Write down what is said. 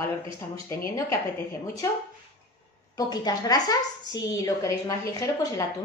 Calor que estamos teniendo, que apetece mucho. Poquitas grasas, si lo queréis más ligero, pues el atún.